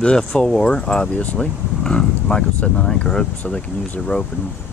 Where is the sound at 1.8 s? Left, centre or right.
Centre.